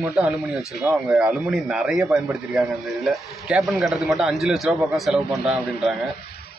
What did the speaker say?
மட்டும் அலுமினியம் வச்சுருக்கோம். அவங்க அலுமினியம் நிறைய பயன்படுத்தியிருக்காங்க. அந்த இதில் கேப்பன் கட்டுறதுக்கு மட்டும் 5 லட்ச ரூபா பக்கம் செலவு பண்ணுறாங்க அப்படின்றாங்க.